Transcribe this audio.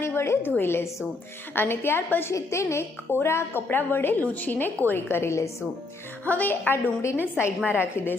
વડે ધોઈ લેશું અને ત્યાર પછી તેને કોરા કપડાં વડે લૂછીને કોરી કરી લેશું. હવે આ ડુંગળીને સાઈડમાં રાખી દઈશું.